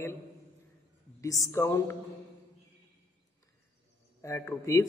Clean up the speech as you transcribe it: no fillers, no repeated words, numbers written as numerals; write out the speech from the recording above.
Discount at rupees.